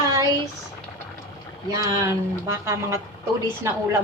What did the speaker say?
Guys, yan, baka mga 2 days na ulam.